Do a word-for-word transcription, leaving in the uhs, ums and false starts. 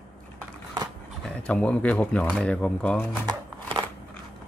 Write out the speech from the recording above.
Đấy, trong mỗi một cái hộp nhỏ này gồm có.